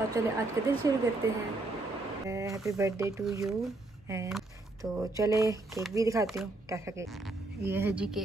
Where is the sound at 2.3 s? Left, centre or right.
Centre.